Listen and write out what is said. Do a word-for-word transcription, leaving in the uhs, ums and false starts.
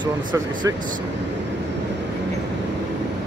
On seventy-six.